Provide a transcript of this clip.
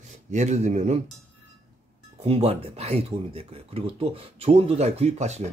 예를 들면은 공부하는데 많이 도움이 될 거예요. 그리고 또 좋은 도자기 구입하시면.